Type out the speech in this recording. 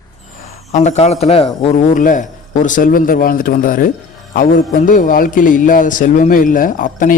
அந்த காலத்தில் ஒரு ஊரில் ஒரு செல்வந்தர் வாழ்ந்துட்டு வந்தார். அவருக்கு வந்து வாழ்க்கையில் இல்லாத செல்வமே இல்லை. அத்தனை.